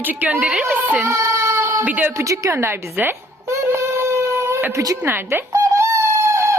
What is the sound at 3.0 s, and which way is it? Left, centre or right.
Baby cry, right.